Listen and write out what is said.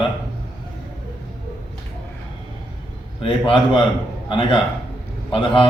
రేపు ఆదివారం అనగా 16.